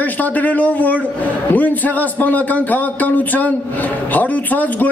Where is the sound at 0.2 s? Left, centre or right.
Left.